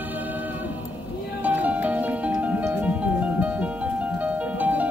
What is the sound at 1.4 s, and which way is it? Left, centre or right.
Music, right.